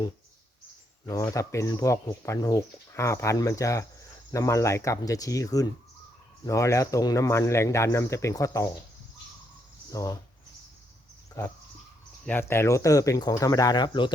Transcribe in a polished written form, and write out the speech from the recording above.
เนาะถ้าเป็นพวก6,600 5,000มันจะน้ำมันไหลกลับมันจะชี้ขึ้น เนาะแล้วตรงน้ำมันแรงดันมันจะเป็นข้อต่อ เนาะ ครับ แล้วแต่โรเตอร์เป็นของธรรมดานะครับโรเต